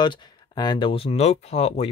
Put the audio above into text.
And there was no part where you